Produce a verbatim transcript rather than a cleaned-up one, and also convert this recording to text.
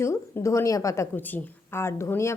ধনিয়া পাতা কুচি। আর ধনিয়া।